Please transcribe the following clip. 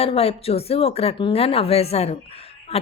వైపు చూసి ఒక రకంగా నవ్వేశారు.